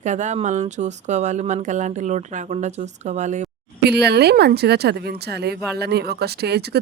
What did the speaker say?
కదా! మనల్ని చూసుకోవాలి. మనకి ఎలాంటి లోటు రాకుండా చూసుకోవాలి. పిల్లల్ని మంచిగా చదివించాలి. వాళ్ళని ఒక స్టేజ్కి.